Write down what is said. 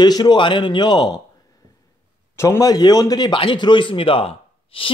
계시록 안에는요, 정말 예언들이 많이 들어 있습니다.